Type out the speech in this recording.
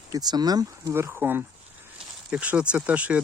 Під самим верхом. Якщо це те, що я